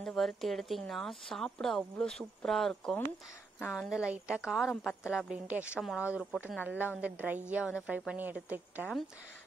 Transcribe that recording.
வந்து வறுத்து எடுத்திங்கன்னா சாப்பிட அவ்வளோ சூப்பராக இருக்கும். நான் வந்து லைட்டாக காரம் பத்தலை அப்படின்ட்டு எக்ஸ்ட்ரா மிளகாத்தூள் போட்டு நல்லா வந்து ட்ரையாக வந்து ஃப்ரை பண்ணி எடுத்துக்கிட்டேன்.